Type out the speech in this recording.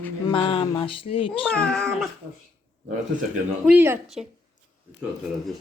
Mama, śliczna. No ale to takie no. Ulocie. Co teraz jest?